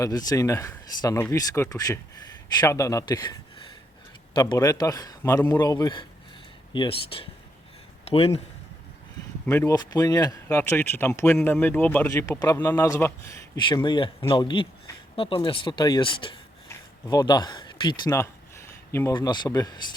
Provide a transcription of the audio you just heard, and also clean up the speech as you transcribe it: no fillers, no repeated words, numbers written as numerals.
Tradycyjne stanowisko, tu się siada na tych taboretach marmurowych. Jest płyn, mydło w płynie raczej, czy tam płynne mydło, bardziej poprawna nazwa, i się myje nogi. Natomiast tutaj jest woda pitna i można sobie z